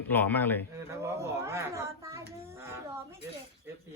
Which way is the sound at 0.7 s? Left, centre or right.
Centre.